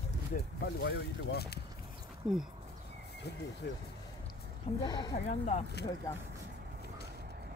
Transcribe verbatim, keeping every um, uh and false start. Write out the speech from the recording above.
이제 빨리 와요, 이리 와. 응. 전부 오세요. 감자가 잘난다, 여자.